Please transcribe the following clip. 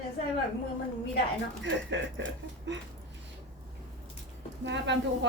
ใส่แบบมือมันมีได้เนาะ มาปันทุก